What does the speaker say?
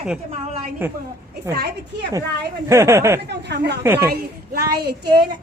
จะมาเอาลายนิ้วมือไอ้สายไปเทียบลายมันเลยบอกว่าไม่ต้องทำหรอกลายไอ้เจ๊นะ